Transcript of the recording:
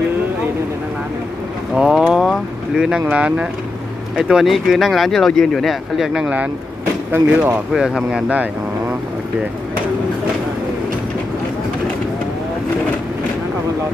หรือไอ้เนี่ยนั่งร้านเนี่ย อ๋อหรือนั่งร้านนะ ไอตัวนี้คือนั่งร้านที่เรายืนอยู่เนี่ยเขาเรียกนั่งร้าน ต้องรื้อออกเพื่อทำงานได้อ๋อโอเค เรา